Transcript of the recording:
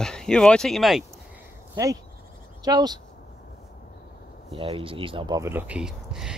You're right, ain't you, mate? Hey, Charles? Yeah, he's not bothered, look, he.